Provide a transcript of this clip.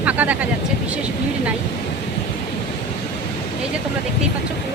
ফাঁকা দেখা যাচ্ছে, বিশেষ ভিড় নাই। এই যে তোমরা দেখতেই পাচ্ছ পুরো।